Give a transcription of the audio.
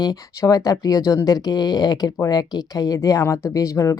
সবাই তার প্রিয়জনদেরকে একের পর এক কেক খাইয়ে দেয়। আমার তো বেশ ভালো।